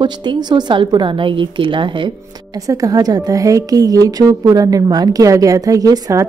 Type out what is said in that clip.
कुछ 300 साल पुराना ये किला है। ऐसा कहा जाता है कि ये जो पूरा निर्माण किया गया था ये 7